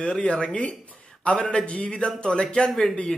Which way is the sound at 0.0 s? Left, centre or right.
Left.